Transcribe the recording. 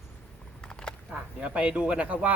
เดี๋ยวไปดูกันนะครับว่า